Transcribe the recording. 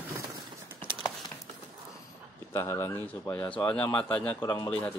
Kita halangi supaya, soalnya matanya kurang melihat.